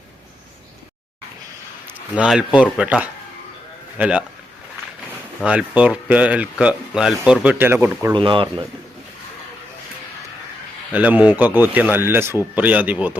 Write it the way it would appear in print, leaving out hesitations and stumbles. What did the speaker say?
40 ഉറുപ്പ്യ കേട്ടാ. അല്ല, 40 ഉറുപ്പ്യ, 40 ഉറുപ്പ്യ കിട്ടിയാലേ കൊടുക്കുള്ളൂ എന്നാ പറഞ്ഞത്. നല്ല മൂക്കൊക്കെ കുത്തിയ നല്ല സൂപ്പർ ജാതി പോത്ത്.